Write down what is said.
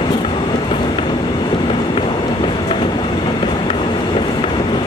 (no speech)